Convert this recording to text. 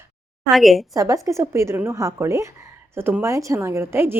ಹಾಗೆ ಸಬ್ಬಸಿಗೆ ಸೊಪ್ಪು ಇದ್ರೂ ಹಾಕ್ಕೊಳ್ಳಿ. ಸೊ ತುಂಬಾ ಚೆನ್ನಾಗಿರುತ್ತೆ.